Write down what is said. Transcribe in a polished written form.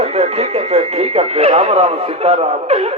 আছে, ঠিক আছে, ঠিক আছে। রাম রাম সীতারাম।